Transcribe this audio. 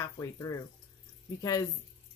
Halfway through, because